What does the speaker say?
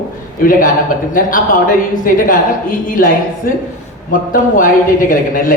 ഇവിടെ കാണാൻ പറ്റും. ഞാൻ ആ പൗഡർ യൂസ് ചെയ്ത കാരണം ഈ ലൈൻസ് മൊത്തം വൈറ്റ് ആയിട്ട് കിടക്കണം അല്ലേ?